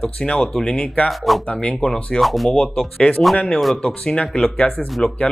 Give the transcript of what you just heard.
Toxina botulínica, o también conocido como Botox, es una neurotoxina que lo que hace es bloquear